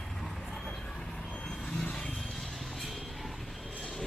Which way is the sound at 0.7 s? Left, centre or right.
Centre.